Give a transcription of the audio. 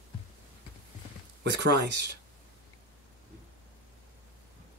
With Christ.